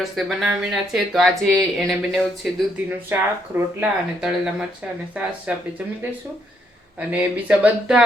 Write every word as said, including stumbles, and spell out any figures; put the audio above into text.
રસોઈ બનાવવાના છે. તો આજે એને બનાવ્યું છે દૂધીનું શાક, રોટલા અને તળેલા મરચાં અને છાશ. આપણે જમી લઈશું અને બીજા બધા.